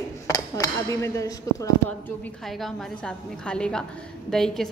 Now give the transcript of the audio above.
और अभी मैं दर्श को थोड़ा बहुत जो भी खाएगा हमारे साथ में खा लेगा दही के।